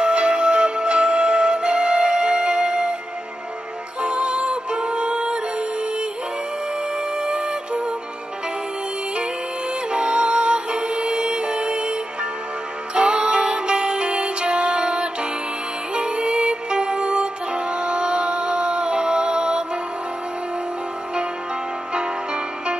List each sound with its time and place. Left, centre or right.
0.0 s music: right
4.0 s music: right
7.2 s music: right
9.8 s music: right
21.9 s music: right